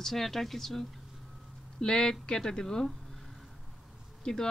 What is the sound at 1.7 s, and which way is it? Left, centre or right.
Speech, left.